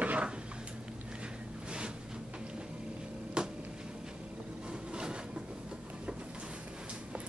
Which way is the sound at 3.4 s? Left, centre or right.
Right.